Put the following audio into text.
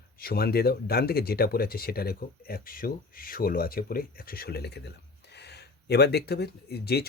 সমান দিয়ে দাও, ডান দিকে যেটা পড়ে আছে সেটা রেখো, 116 আছে পড়ে, 116 লিখে দিলাম। এবার দেখতে হবে যে।